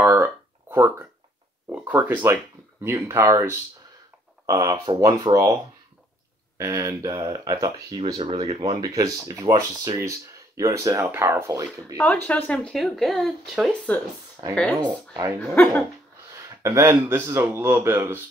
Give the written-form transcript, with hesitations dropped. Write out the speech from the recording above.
Our Qwark is like mutant powers for One for All. And I thought he was a really good one because if you watch the series, you understand how powerful he can be. Oh, I chose him too. Good choices, Chris. I know. And then this is a little bit of a